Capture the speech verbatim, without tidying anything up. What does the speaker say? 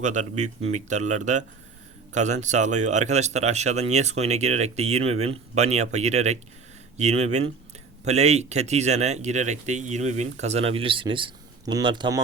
Kadar büyük bir miktarlarda kazanç sağlıyor. Arkadaşlar, aşağıdan Yescoin'e girerek de yirmi bin, Bunny Hop'a girerek yirmi bin, Play Catizen'e girerek de yirmi bin kazanabilirsiniz. Bunlar tamam.